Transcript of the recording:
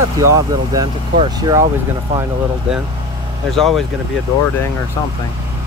Got the odd little dent, of course. You're always going to find a little dent. There's always going to be a door ding or something.